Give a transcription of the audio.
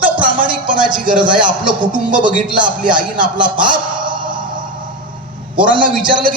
प्रामाणिकपणाची गरज आहे. आपलं कुटुंब बघितलं, आपली आई ना आपला बाप, पोरांना विचारलं की.